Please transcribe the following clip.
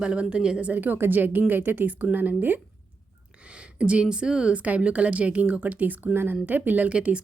బలవంతం చేసేసరికి ఒక జగ్గింగ్ అయితే తీసుకున్నానండి. Jeans sky blue colour jegging ఒకటి తీసుకున్నాను అంతే, పిల్లలకే.